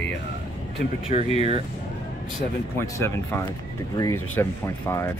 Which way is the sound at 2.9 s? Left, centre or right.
Centre.